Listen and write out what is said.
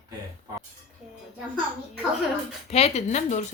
P. Kocaman bir kafa. P dedin değil mi? Doğru.